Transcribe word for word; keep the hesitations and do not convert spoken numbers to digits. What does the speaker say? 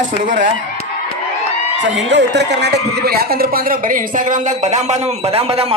ಹುಡುಗರ. ಸೊ ಹಿಂಗ ಉತ್ತರ ಕರ್ನಾಟಕ ಬಿದ್ದಿ, ಯಾಕಂದ್ರಪ್ಪ ಅಂದ್ರ ಬರೀ ಇನ್ಸ್ಟಾಗ್ರಾಮ್ದಾಗ ಬದಾಮ್ ಬಾದಾಮ್ ಬದಾಮ್ ಬದಾಮ್.